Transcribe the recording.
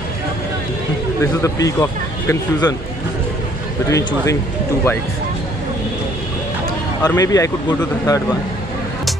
This is the peak of confusion between choosing two bikes. Or maybe I could go to the third one.